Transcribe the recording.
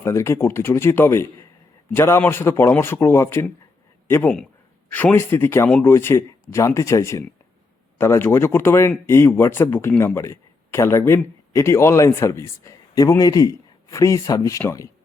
আপনাদেরকে করতে চলেছি। তবে যারা আমার সাথে পরামর্শ করবো ভাবছেন এবং শনি স্থিতি কেমন রয়েছে জানতে চাইছেন, তারা যোগাযোগ করতে পারেন এই হোয়াটসঅ্যাপ বুকিং নাম্বারে। খেয়াল রাখবেন, এটি অনলাইন সার্ভিস এবং এটি ফ্রি সার্ভিস নয়।